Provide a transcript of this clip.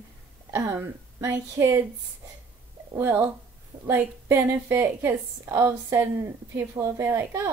My kids will like benefit because all of a sudden people will be like, oh,